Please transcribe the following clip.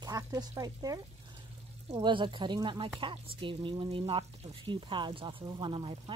Cactus right there was a cutting that my cats gave me when they knocked a few pads off of one of my plants.